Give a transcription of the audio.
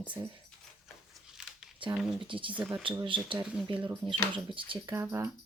Chciałam, by dzieci zobaczyły, że czerń i biel również może być ciekawa.